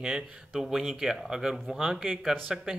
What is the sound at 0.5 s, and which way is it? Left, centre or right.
Speech, centre.